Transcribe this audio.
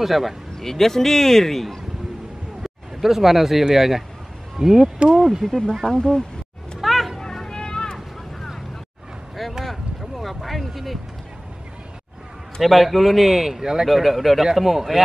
Siapa? Ya, dia sendiri. Terus mana si Lianya? Itu di situ belakang tuh. Pak. Ma, kamu ngapain di sini? Saya balik dulu nih. Ya, Lek, udah ketemu ya.